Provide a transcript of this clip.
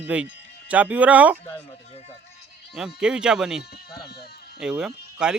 ભાઈ, ચા પીવો રહો એમ? કેવી ચા બની? એવું એમ? કારી.